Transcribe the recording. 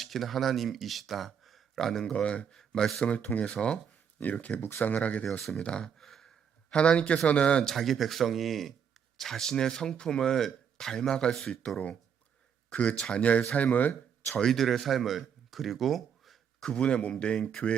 시키는 하나님이시다라는 걸 말씀을 통해서 이렇게 묵상을 하게 되었습니다. 하나님께서는 자기 백성이 자신의 성품을 닮아갈 수 있도록 그 자녀의 삶을, 저희들의 삶을, 그리고 그분의 몸된 교회.